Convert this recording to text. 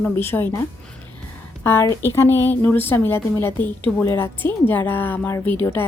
বিষয় না। আর এখানে নুডলসটা মিলাতে মিলাতে একটু বলে রাখছি, যারা আমার ভিডিওটা